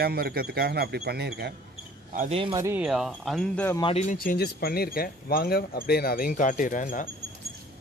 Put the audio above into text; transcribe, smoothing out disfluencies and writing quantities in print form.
இருக்கிறதுக்காக நான் அப்படி பண்ணியிருக்கேன். அதே மாதிரி அந்த மாடியிலையும் சேஞ்சஸ் பண்ணியிருக்கேன். வாங்க அப்படியே நான் அதையும் காட்டிடுறேன். நான்.